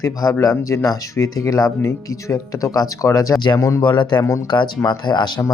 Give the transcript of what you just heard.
ভাবলাম যে না, শুয়ে থেকে লাভ নেই, কিছু একটা তো কাজ করা যায়। যেমন বলা তেমন কাজ, মাথায় আসা।